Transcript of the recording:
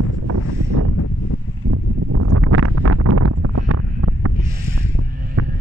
(no speech)